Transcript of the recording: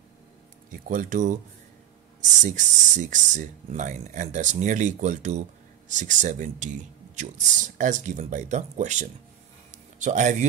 Equal to 669, and that's nearly equal to 670 joules as given by the question. So I have used